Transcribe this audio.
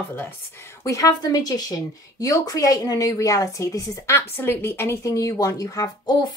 Marvelous. We have the Magician. You're creating a new reality. This is absolutely anything you want. You have all